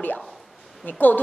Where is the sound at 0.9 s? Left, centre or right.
Left.